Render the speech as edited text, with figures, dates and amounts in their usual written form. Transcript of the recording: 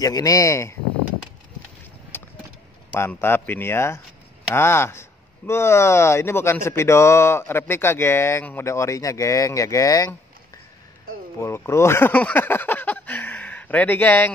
Yang ini mantap ini ya. Nah, wah, ini bukan speedo replika, geng, mode orinya, geng, ya, geng. Full crew. Ready, geng.